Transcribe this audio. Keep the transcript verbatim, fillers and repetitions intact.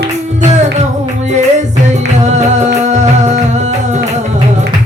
వందనం యేసయ్యా.